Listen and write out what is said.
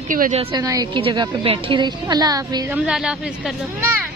की वजह से ना एक ही जगह पे बैठी रही। अल्लाह हाफिज़ हमज़ा, अल्लाह हाफिज़ कर दो।